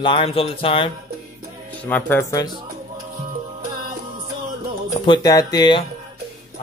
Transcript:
Limes all the time. This is my preference. I put that there.